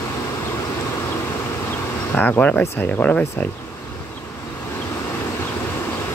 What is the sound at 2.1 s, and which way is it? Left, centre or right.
Speech, left.